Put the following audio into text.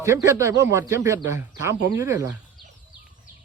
เข็มเพชรได้บ่หมวดเข็มเพชรน่ะถามผมอยู่เด้ล่ะ